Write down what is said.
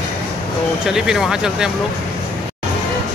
तो चलिए फिर वहाँ चलते हैं हम लोग।